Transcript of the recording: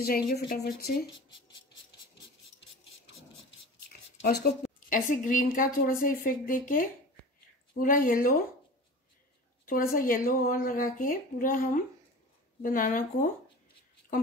जाएंगे फटाफट से। और इसको ऐसे ग्रीन का थोड़ा सा इफेक्ट देके पूरा येलो, थोड़ा सा येलो और लगा के पूरा हम बनाना को।